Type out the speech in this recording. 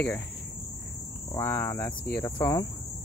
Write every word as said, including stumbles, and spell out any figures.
Wow, that's beautiful.